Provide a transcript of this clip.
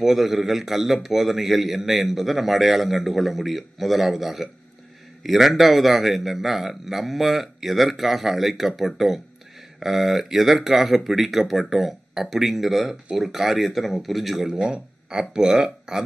போதகர்கள், கள்ள போதனைகள் என்ன என்பதை நம்ம அடையாளம் கண்டுகொள்ள முடியும் முதலாவதாக. இரண்டாவதாக என்னன்னா, நம்ம எதற்காக அழைக்கப்பட்டோம், எதற்காக பிடிக்கப்பட்டோம் அப்படிங்கிற ஒரு காரியத்தை நம்ம புரிஞ்சு கொள்வோம். அப்போ.